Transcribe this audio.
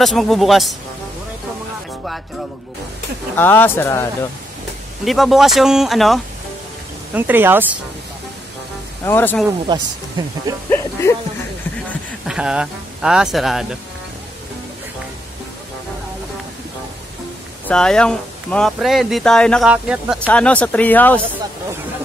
Oras magbubukas? Alas 4 magbubukas. Ah, sarado. Hindi pa bukas yung ano? Yung treehouse? Anong oras magbubukas? Sarado. Sayang mga pre, hindi tayo nakaakyat sa ano, sa treehouse.